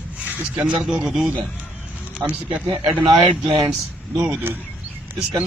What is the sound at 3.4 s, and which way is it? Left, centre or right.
Speech, right.